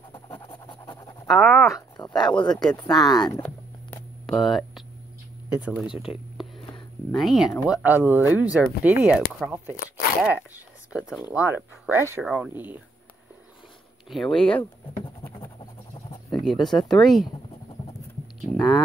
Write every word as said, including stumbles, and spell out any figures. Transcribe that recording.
Ah, thought that was a good sign. But it's a loser too. Man, what a loser video, Crawfish Cash. This puts a lot of pressure on you. Here we go. So give us a three. Nine.